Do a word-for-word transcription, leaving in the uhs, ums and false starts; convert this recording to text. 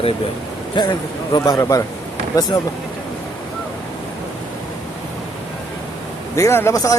River. Roba, roba. Bas na ba? Di na, labas na kayo.